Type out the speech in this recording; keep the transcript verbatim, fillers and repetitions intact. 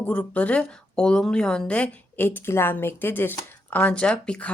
Grupları olumlu yönde etkilenmektedir. Ancak bir